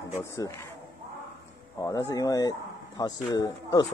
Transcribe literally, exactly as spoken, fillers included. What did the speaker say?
很多次，哦，但是因为它是二手。